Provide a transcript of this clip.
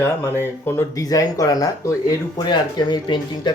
মানে কোনো ডিজাইন করা না, তো এর উপরে আর কি আমি পেন্টিংটা।